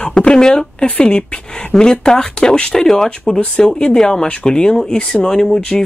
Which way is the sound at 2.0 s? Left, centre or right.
Centre.